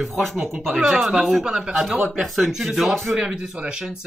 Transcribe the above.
Franchement, comparer Jack Sparrow à trois personnes qui dansent. Tu ne seras plus réinvité sur la chaîne.